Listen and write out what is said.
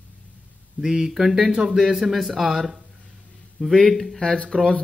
The contents of the SMS are: weight has crossed